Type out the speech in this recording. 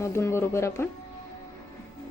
मधून बरोबर आपण.